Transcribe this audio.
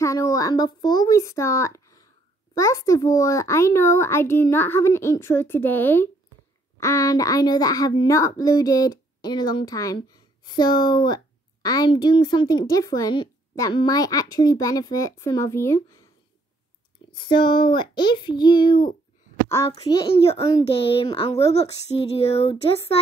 Channel, and before we start, first of all, I know I do not have an intro today, and I know that I have not uploaded in a long time, so I'm doing something different that might actually benefit some of you. So if you are creating your own game on Roblox Studio, just